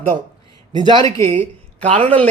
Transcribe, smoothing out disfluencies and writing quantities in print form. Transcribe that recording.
అర్థం. నిజానికి కారణం.